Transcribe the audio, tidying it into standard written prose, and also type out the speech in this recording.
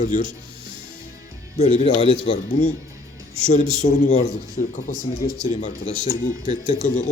Diyor. Böyle bir alet var. Bunu şöyle bir sorunu vardı. Şöyle kafasını göstereyim arkadaşlar. Bu pek takılı.